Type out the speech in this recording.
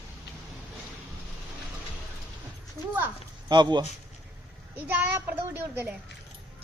പോവാ. ആ, പോവാ. ഈ ചായ അപ്പുറത്തെ വീട്ടിൽ കൊടുക്കല്ലേ?